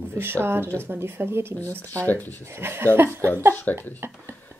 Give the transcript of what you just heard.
Wie schade, dass man die verliert, die minus 3. Schrecklich ist das. Ganz, ganz schrecklich.